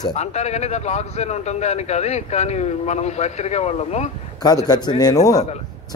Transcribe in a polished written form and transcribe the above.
అంటారు కానీ దాంట్లో ఆక్సిజన్ ఉంటుంది అని కాదు, కానీ మనం బయట తిరిగే వాళ్ళము. కాదు, ఖచ్చితంగా నేను.